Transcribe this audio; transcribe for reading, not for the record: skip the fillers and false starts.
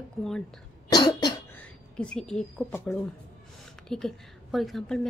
One, किसी एक को पकड़ो, ठीक है। फॉर एग्जांपल मैं।